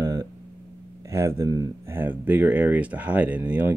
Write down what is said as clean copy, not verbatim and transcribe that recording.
to have them have bigger areas to hide in, and the only